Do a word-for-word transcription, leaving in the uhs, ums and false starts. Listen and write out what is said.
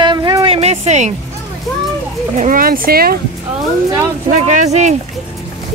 Um, who are we missing? Ron's here? Oh, Look, Ozzy.